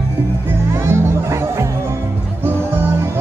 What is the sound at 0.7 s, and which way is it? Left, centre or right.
Music, right.